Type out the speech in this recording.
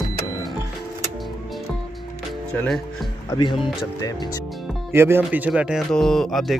चलें अभी हम चलते हैं पीछे। ये अभी हम पीछे बैठे हैं तो आप देख।